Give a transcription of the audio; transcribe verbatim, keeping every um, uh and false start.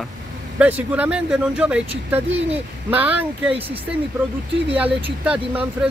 Beh, sicuramente non giova ai cittadini, ma anche ai sistemi produttivi e alle città di Manfredonia.